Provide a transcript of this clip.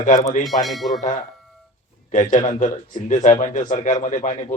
सरकारमध्येही पाणी पुरवठा, त्याच्यानंतर शिंदे साहेबांच्या सरकारमध्ये पाणी.